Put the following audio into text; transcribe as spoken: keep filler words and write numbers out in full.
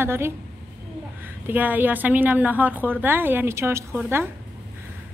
نداری؟ دیگه یاسمین هم نهار خورده، یعنی چاشت خورده.